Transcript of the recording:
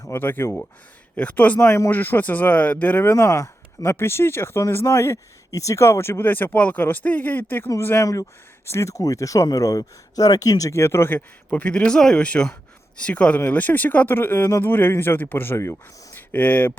Отаке во. Хто знає, може, що це за деревина, напишіть, а хто не знає, і цікаво, чи буде ця палка рости, як я її тикнув в землю, слідкуйте, що ми робимо. Зараз кінчики я трохи попідрізаю, ось о, сікатор не лишив сікатор на дворі, а він взяв і поржавів.